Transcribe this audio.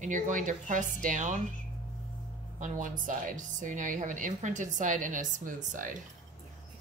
And you're going to press down on one side. So now you have an imprinted side and a smooth side.